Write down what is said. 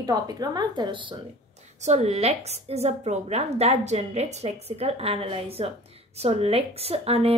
ఈ టాపిక్లో మనకు తెలుస్తుంది. So Lex is a program that generates lexical analyzer. So Lex అనే